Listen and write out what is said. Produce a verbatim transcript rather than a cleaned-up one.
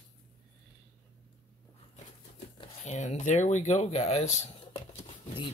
And there we go, guys. The